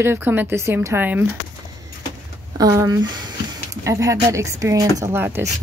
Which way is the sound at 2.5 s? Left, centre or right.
Right.